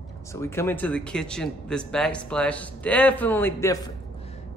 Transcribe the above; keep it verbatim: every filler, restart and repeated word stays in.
So we come into the kitchen. This backsplash is definitely different.